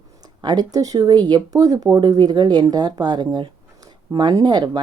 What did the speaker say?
அடுத்த ஷூவை எப்போது போடுவீர்கள் என்றார் பாருங்கள். மன்னர்.